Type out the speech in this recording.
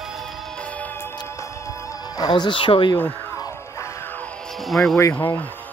I'll just show you my way home.